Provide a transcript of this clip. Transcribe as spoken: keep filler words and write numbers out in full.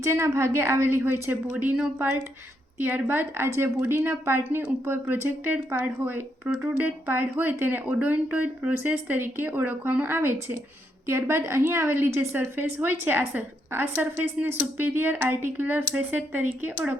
નીચેના ભાગે આવેલી હોય છે બોડીનો પાર્ટ. ત્યારબાદ આ જે બોડીના પાર્ટની ઉપર પ્રોજેક્ટેડ પાર્ટ હોય, પ્રોટ્રુડેડ પાર્ટ હોય, તેને ઓડોન્ટોઇડ પ્રોસેસ તરીકે ઓળખવામાં આવે છે. ત્યારબાદ અહીં આવેલી જે સરફેસ હોય છે, આ સર આ સરફેસને સુપિરિયર આર્ટિક્યુલર ફેસેટ તરીકે ઓળખ.